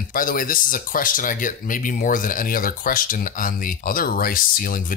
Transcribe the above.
By the way, this is a question I get maybe more than any other question on the other rice sealing video.